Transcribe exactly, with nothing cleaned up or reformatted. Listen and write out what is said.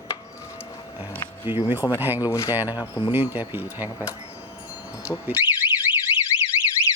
อ่าอยู่ๆมีคนมาแทงรูกุญแจนะครับ สมมตินี่กุญแจผีแทงเข้าไป ปุ๊บปิด